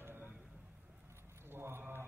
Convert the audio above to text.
OAH.